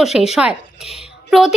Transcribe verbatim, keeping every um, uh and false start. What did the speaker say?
শেষ হয়। প্রতি।